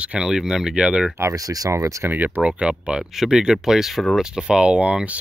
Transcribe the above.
Just kind of leaving them together. Obviously some of it's going to get broke up, but should be a good place for the roots to follow along.